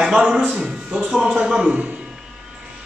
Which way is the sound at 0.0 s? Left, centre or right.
Centre.